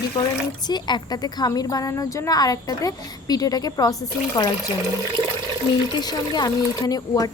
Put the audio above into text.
করে নিচ্ছি, একটাতে খামির বানানোর জন্য আর একটাতে পিঠেটাকে প্রসেসিং করার জন্য। মিল্কের সঙ্গে আমি এখানে ওয়াটার।